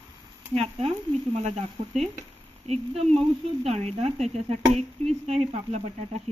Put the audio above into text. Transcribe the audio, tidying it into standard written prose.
हे आता मी तुम्हाला दाखवते, एकदम मऊसूद दाणेदार. त्याच्यासाठी एक ट्विस्ट आहे. आपला बटाटा.